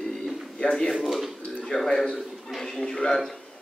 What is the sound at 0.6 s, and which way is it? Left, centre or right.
Speech, left.